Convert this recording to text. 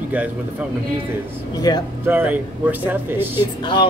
You guys where the fountain of youth is. Yeah. Sorry, we're selfish. It's our.